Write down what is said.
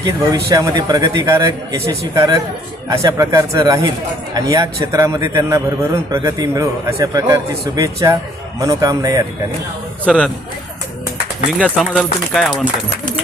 नक्कीच भविष्यामध्ये प्रगतिकारक, यशस्वीकारक अशा प्रकारचं राहील आणि या क्षेत्रामध्ये त्यांना भरभरून प्रगती मिळो अशा प्रकारची शुभेच्छा, मनोकामना या ठिकाणी. सर, लिंगायत समाजाला तुम्ही काय आवाहन करणार?